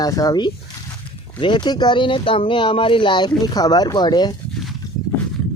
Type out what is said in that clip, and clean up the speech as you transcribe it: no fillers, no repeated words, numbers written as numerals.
છે, જેથી કરીને તમને અમારી લાઈફની ખબર પડે.